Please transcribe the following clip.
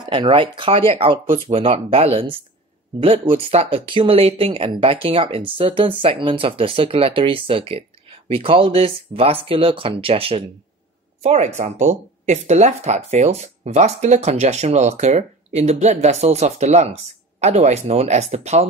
And right cardiac outputs were not balanced, blood would start accumulating and backing up in certain segments of the circulatory circuit. We call this vascular congestion. For example, if the left heart fails, vascular congestion will occur in the blood vessels of the lungs, otherwise known as the pulmonary.